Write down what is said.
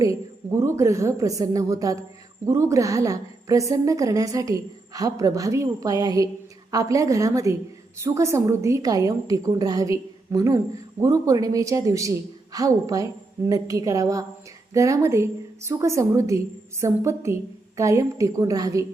गुरुग्रह प्रसन्न होतात. गुरुग्रहाला प्रसन्न करण्यासाठी हा प्रभावी उपाय आहे. आपल्या घरामध्ये सुख समृद्धी कायम टिकून राहावी म्हणून गुरुपौर्णिमेच्या दिवशी हा उपाय नक्की करावा. घरामध्ये सुख समृद्धी संपत्ती कायम टिकून राहावी.